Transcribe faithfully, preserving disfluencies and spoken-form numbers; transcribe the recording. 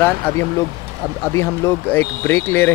अभी हम लोग अभी हम लोग एक ब्रेक ले रहे।